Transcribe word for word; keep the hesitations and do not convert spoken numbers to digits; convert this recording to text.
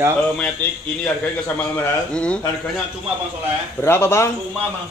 Uh, Matic ini harganya nggak sama mahal. Mm-hmm. Harganya cuma Bang Soleh. Berapa Bang? Cuma Bang.